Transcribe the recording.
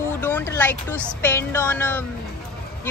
Who don't like to spend on.